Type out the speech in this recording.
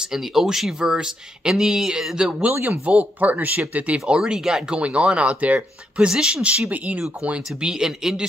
And the Oshiverse and the William Volk partnership that they've already got going on out there positions Shiba Inu coin to be an